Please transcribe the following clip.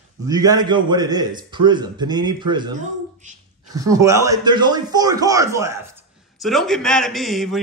You got to go what it is. Prizm. Panini Prizm. No. Well, there's only 4 cards left. So don't get mad at me when